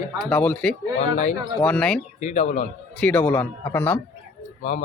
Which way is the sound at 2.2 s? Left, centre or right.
Left.